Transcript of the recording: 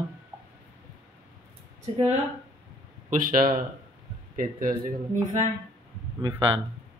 这个。不是，别的这个。米饭。米饭。